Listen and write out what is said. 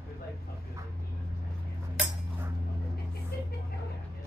There's like a good like 80% chance I have.